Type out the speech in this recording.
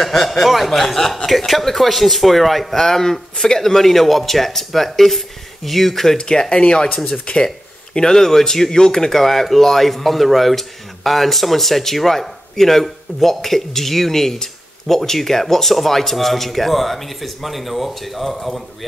All right, a couple of questions for you, right? Forget the money, no object, but if you could get any items of kit, you know, in other words, you're going to go out live on the road, and someone said to you, right, you know, what kit do you need? What would you get? What sort of items would you get? Well, I mean, if it's money, no object, I want the